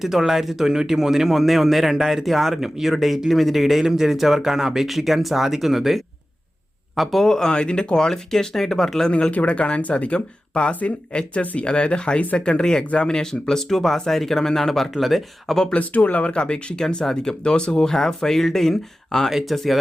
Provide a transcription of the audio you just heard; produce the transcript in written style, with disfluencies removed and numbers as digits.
1993-നും 1-1-2006-നും ഈ ഒരു ഡേറ്റിലും ഇതിന്റെ ഇടയിലും ജനിച്ചവർക്കാണ് അപേക്ഷിക്കാൻ സാധിക്കുന്നത്. അപ്പോൾ ഇതിന്റെ ക്വാളിഫിക്കേഷനായിട്ട് പറഞ്ഞിട്ടുള്ളത് നിങ്ങൾക്കിവിടെ കാണാൻ സാധിക്കും. Pass in HSC, അതായത് high secondary examination, +2 പാസ്സായിരിക്കണമെന്നാണ് പറഞ്ഞിട്ടുള്ളത്. അപ്പോൾ +2 ഉള്ളവർക്ക് അപേക്ഷിക്കാൻ സാധിക്കും. Those who have failed in HSC.